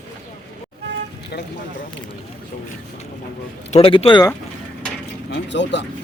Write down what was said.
थोडा किती आहे का? चौथा.